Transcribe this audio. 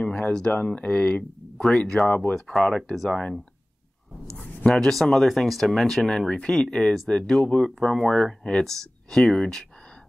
Has done a great job with product design. Now, just some other things to mention and repeat is the dual boot firmware. It's huge.